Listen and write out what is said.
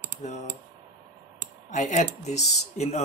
I add this in a